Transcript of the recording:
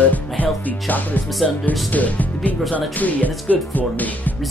My healthy chocolate is misunderstood. The bean grows on a tree and it's good for me.